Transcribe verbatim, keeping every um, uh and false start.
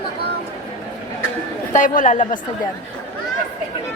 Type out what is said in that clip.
Tayo mo lalabas na dyan.